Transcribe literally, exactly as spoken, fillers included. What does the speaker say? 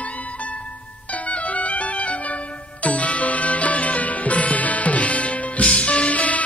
(no speech)